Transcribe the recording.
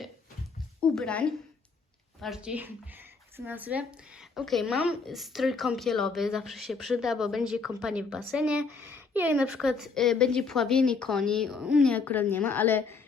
Ubrań, bardziej jak to nazwę. Okej, mam strój kąpielowy, zawsze się przyda, bo będzie kąpanie w basenie. I jak na przykład będzie pławienie koni, u mnie akurat nie ma, ale